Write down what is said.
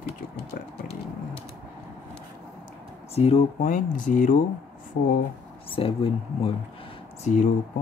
74.5, 0.047 mol. 0.